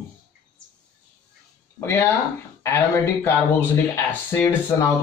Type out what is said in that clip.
मग या aromatic carboxylic ॲसिड्सचं नाव.